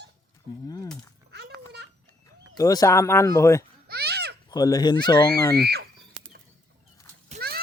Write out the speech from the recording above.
เออ สามอันบ่เฮ้ย ข้อยละเห็นสองอัน